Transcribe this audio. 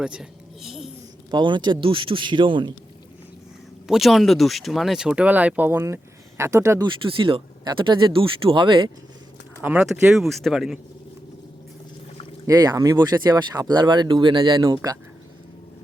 করেছে। পবন হচ্ছে দুষ্টু শিরোমণি, প্রচণ্ড দুষ্টু। মানে ছোটোবেলায় পবন এতটা দুষ্টু ছিল, এতটা যে দুষ্টু হবে আমরা তো কেউই বুঝতে পারিনি। এই আমি বসেছি, আবার শাপলার বারে ডুবে না যায় নৌকা।